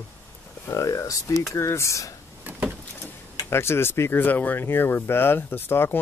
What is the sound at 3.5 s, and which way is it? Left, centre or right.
Speech, left.